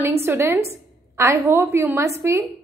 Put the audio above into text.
Morning students, I hope you must be